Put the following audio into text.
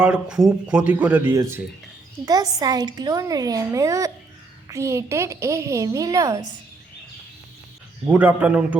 খুব ক্ষতি করে দিয়েছে। The cyclone Remal created a heavy loss. Good afternoon to.